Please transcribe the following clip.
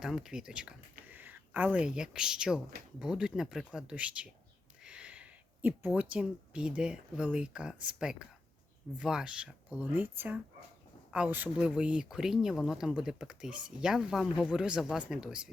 Там квіточка. Але якщо будуть, наприклад, дощі, і потім піде велика спека, ваша полуниця, а особливо її коріння, воно там буде пектись. Я вам говорю за власний досвід.